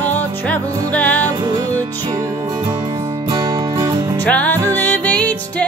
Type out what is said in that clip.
All traveled I would choose. I try to live each day.